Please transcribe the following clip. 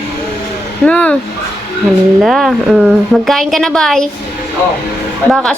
No. Hala. Magkain ka na, bay. Oh. Baka.